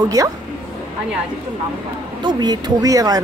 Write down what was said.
여기야? 아니, 아직 좀 남은 것 같아. 또 위에, 더 위에 가야.